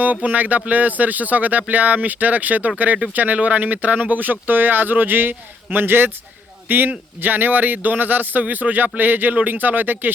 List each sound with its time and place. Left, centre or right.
0.0 s speech: right
6.7 s speech: right